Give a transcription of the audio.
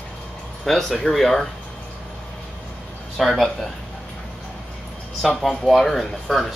Well, so here we are. Sorry about the sump pump water and the furnace.